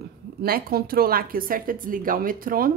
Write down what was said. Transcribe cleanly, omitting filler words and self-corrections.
né, controlar aqui. O certo é desligar o metrônomo.